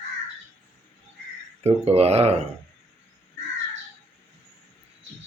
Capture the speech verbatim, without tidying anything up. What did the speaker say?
தூக்கவா?